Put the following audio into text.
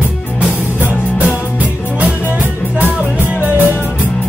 Just a means to an end, how we live.